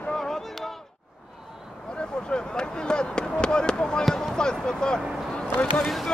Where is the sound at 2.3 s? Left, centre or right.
Centre.